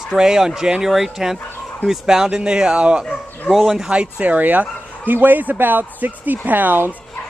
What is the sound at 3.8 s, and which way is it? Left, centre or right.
A man's voice, right.